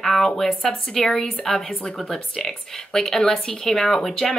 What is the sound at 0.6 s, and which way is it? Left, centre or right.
Speech, centre.